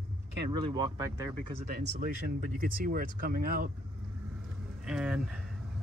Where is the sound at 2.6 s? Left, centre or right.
Right.